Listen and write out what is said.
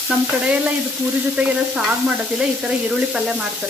ನಮ್ಮ ಕಡೆ ಎಲ್ಲ ಇದು ಪೂರಿ ಜೊತೆಗೆಲ್ಲ ಸಾಗು ಮಾಡೋದಿಲ್ಲ, ಈ ಥರ ಈರುಳ್ಳಿ ಪಲ್ಯ ಮಾಡ್ತಾರೆ.